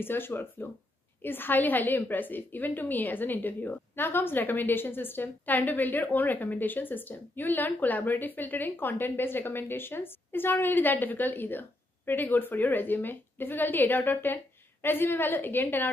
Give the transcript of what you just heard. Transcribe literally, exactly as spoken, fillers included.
Research workflow is highly, highly impressive, even to me as an interviewer. Now comes recommendation system. Time to build your own recommendation system. You learn collaborative filtering, content-based recommendations. It's not really that difficult either. Pretty good for your resume. Difficulty eight out of ten. Resume value again ten out.